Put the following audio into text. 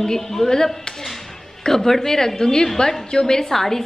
मतलब कबर्ड में रख दूंगी, बट जो मेरे साड़ीज।